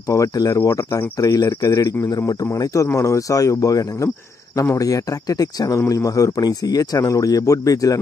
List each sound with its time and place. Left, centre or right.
0.1 s a man's voice: left
1.2 s a man's voice: left